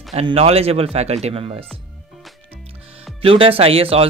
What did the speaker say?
and knowledgeable faculty members. Plutus IAS.